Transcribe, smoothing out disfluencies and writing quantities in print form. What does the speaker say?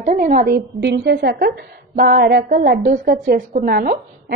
నేను అది దించేసాక బాగా ఆరాక లడ్డూస్గా చేసుకున్నాను.